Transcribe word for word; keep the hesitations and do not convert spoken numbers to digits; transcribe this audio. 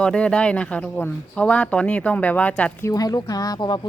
อเดอร์ได้นะคะทุกคน เพราะว่าตอนนี้ต้องแบบว่าจัดคิวให้ลูกค้า เพราะว่าผู้